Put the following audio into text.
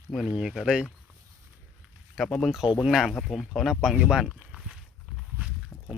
มื้อนี้ก็ได้ กลับมาเบิ่งเขาเบิ่งน้ำครับผมเขาหน้าปังอยู่บ้าน ครับผม.